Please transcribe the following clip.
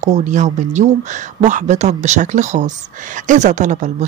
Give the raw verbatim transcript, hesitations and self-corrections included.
يكون يوم اليوم محبطا بشكل خاص. إذا طلب.